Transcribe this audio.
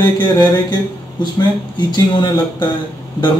रह के उसमें ईचिंग होने लगता है।